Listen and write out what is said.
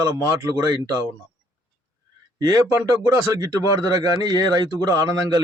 మాటలు కూడా వింటా ఉన్నాం. ఏ పంటకు కూడా అసలు గిట్టుబాటు ధర కానీ ఏ రైతు కూడా ఆనందంగా.